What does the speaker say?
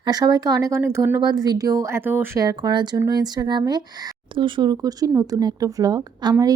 আর সবাইকে অনেক অনেক ধন্যবাদ ভিডিও এত শেয়ার করার জন্য ইনস্টাগ্রামে। তো শুরু করছি নতুন একটা ভ্লগ। আমার এই।